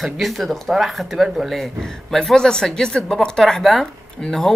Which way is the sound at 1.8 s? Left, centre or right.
Centre.